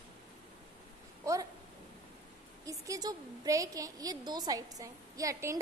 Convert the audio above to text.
और इसके जो ब्रेक हैं ये दो साइड्स हैं, ये अटेंड।